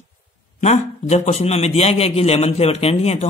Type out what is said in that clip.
ना। जब क्वेश्चन में हमें दिया गया कि lemon flavour candy है तो।